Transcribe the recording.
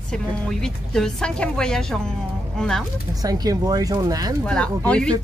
C'est mon cinquième voyage en Inde. Cinquième voyage en Inde. Voilà, en 8.